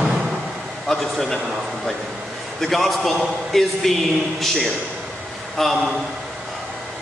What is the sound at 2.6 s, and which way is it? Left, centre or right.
Speech, centre.